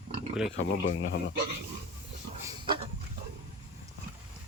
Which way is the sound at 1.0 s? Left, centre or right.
Left.